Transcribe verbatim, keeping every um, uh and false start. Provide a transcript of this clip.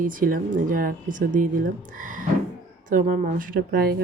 দিয়েছিলাম, যে আর এক পিসও দিয়ে দিলাম। তো আমার মাংসটা প্রায়।